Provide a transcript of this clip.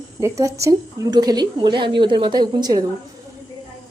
দেখতে পাচ্ছেন, লুডো খেলি বলে আমি ওদের মাথায় উকুন ছেড়ে দেবো।